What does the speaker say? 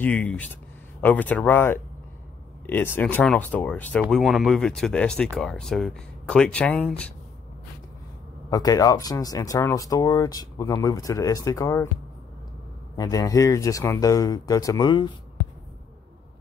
Used. Over to the right, it's internal storage. So we want to move it to the SD card. So click change. Okay, options, internal storage. We're going to move it to the SD card. And then here, you're just going to go to move.